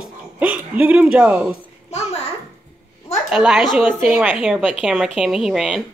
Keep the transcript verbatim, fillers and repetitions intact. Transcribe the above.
Look at them jaws. Mama. Elijah was sitting right here, but camera came and he ran.